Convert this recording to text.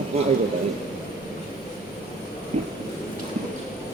ആയിക്കോട്ടെ.